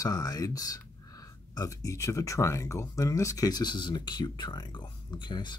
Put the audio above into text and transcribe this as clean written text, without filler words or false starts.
Sides of each of a triangle. And in this case, this is an acute triangle. Okay, so